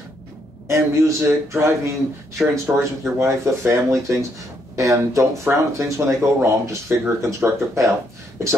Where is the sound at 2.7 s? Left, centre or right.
Centre.